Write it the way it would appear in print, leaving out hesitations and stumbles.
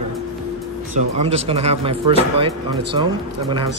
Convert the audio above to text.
So I'm just gonna have my first bite on its own. I'm gonna have